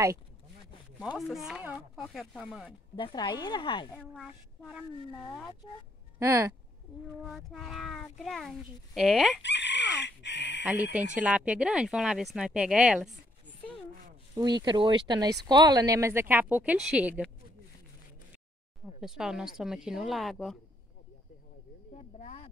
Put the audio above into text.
Mostra assim, ó. Qual que era o tamanho? Da traíra, Rai? Eu acho que era médio. E o outro era grande. É? É. Ali tem tilápia grande. Vamos lá ver se nós pega elas? Sim. O Ícaro hoje tá na escola, né? Mas daqui a pouco ele chega. Ó, pessoal, nós estamos aqui no lago, ó.